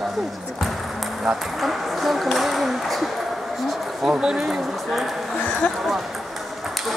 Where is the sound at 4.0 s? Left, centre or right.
Centre.